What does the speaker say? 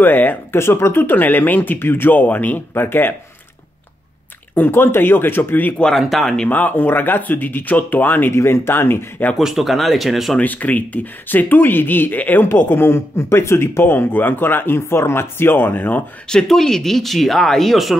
È che soprattutto nelle menti più giovani, perché un conto è io che ho più di 40 anni, ma un ragazzo di 18 anni, di 20 anni, e a questo canale ce ne sono iscritti, se tu gli dici, è un po' come un pezzo di pongo, è ancora in formazione, no? Se tu gli dici, ah, io sono